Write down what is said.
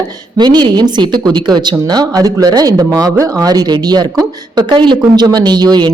வெந்நீரையும் சேர்த்து கொதிக்க வச்சோம்னா அதுக்குள்ளார இந்த மாவு ஆறி ரெடியா இருக்கும். இப்போ கையில கொஞ்சமா நெய்யோ